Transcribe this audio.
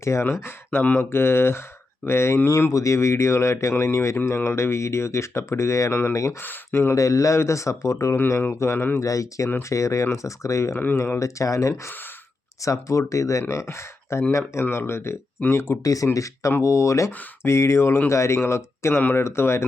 ഒക്കെയാണ്. നമുക്ക് ഇനിയും പുതിയ വീഡിയോകളായിട്ട് ഞങ്ങൾ ഇനി വരും. ഞങ്ങളുടെ വീഡിയോ ഒക്കെ ഇഷ്ടപ്പെടുകയാണെന്നുണ്ടെങ്കിൽ നിങ്ങളുടെ എല്ലാവിധ സപ്പോർട്ടുകളും ഞങ്ങൾക്ക് വേണം. ലൈക്ക് ചെയ്യണം, ഷെയർ ചെയ്യണം, സബ്സ്ക്രൈബ് ചെയ്യണം. ഞങ്ങളുടെ ചാനൽ സപ്പോർട്ട് ചെയ്ത് തന്നെ തന്നെ എന്നുള്ളൊരു ഇനി കുട്ടീസിന്റെ ഇഷ്ടം പോലെ വീഡിയോകളും കാര്യങ്ങളൊക്കെ നമ്മുടെ അടുത്ത് വരും.